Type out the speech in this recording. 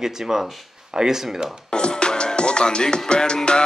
겠지만 알겠습니다. Удаан нэг байрандаа.